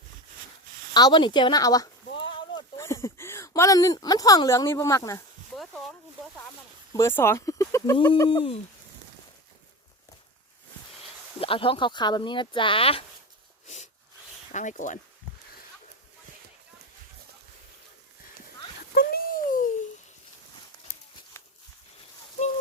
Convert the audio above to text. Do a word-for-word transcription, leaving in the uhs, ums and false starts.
เอาวะนี่เจ๊วะนะเอาวะ บ่เอาโลดตัวนั้น ว่ามันมันทองเหลืองนี่บ่มักนะ เบอร์สองเบอร์สามมัน เบอร์สอง นี่เอาท้องขาวๆแบบนี้นะจ๊ะล้างไว้ก่อนก็นี่